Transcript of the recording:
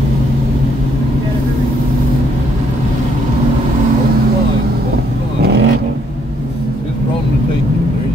Hold your line, hold your line. His problem to take you. There.